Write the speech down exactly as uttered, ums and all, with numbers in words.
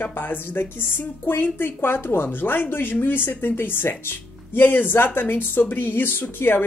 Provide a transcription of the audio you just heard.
Capazes daqui cinquenta e quatro anos, lá em dois mil e setenta e sete. E é exatamente sobre isso que é o